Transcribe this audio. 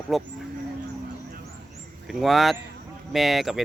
ลบ เป็นงัวแม่กับเป็น